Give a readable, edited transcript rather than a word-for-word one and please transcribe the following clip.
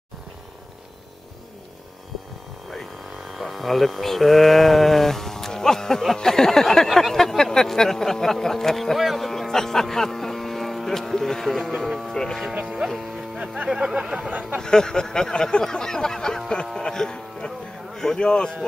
Ale Poniosło.